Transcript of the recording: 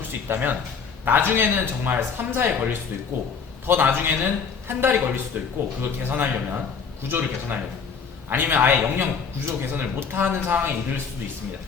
수 있다면 나중에는 정말 3, 4일 걸릴 수도 있고 더 나중에는 한 달이 걸릴 수도 있고, 그걸 개선하려면, 구조를 개선하려면, 아니면 아예 영영 구조 개선을 못하는 상황에 이를 수도 있습니다.